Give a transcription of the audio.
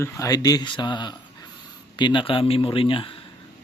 ID sa pinaka memory niya.